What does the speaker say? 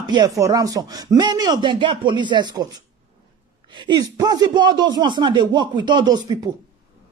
Here for ransom. Many of them get police escort. It's possible all those ones now they work with all those people.